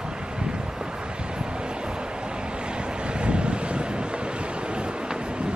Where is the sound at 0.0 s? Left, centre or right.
Centre.